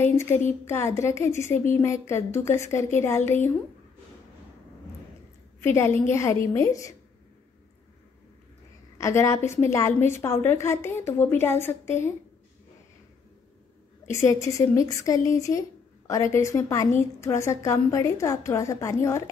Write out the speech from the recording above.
Inch करीब का अदरक है जिसे भी मैं कद्दूकस करके डाल रही हूँ। फिर डालेंगे हरी मिर्च। अगर आप इसमें लाल मिर्च पाउडर खाते हैं तो वो भी डाल सकते हैं। इसे अच्छे से मिक्स कर लीजिए और अगर इसमें पानी थोड़ा सा कम पड़े तो आप थोड़ा सा पानी और